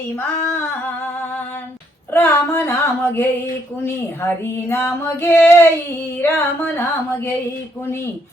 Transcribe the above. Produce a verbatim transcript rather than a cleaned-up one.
मान. राम नाम घेई कुणी, हरी नाम घेई, राम नाम घेई कुणी.